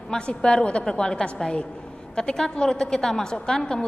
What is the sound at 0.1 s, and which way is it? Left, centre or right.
A woman's voice, centre.